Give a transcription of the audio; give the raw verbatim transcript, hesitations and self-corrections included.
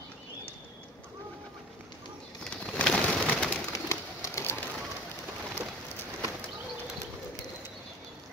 (no speech)